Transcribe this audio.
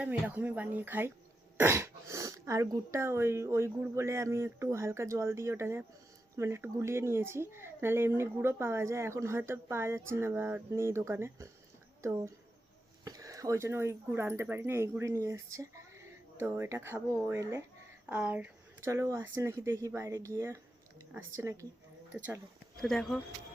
আমি এরকমই বানিয়ে খাই। আর গুড়টা ওই ওই গুড় বলে আমি একটু হালকা জল দিয়ে ওটাকে মানে একটু গুলিয়ে নিয়েছি, নাহলে এমনি গুঁড়ো পাওয়া যায়, এখন হয়তো পাওয়া যাচ্ছে না বা নেই দোকানে, তো ওই জন্য ওই গুড় আনতে পারিনি, এই গুড়ই নিয়ে এসছে। তো এটা খাবো ও এলে। আর চলো ও আসছে নাকি দেখি, বাইরে গিয়ে আসছে নাকি, তো চলো। তো দেখো।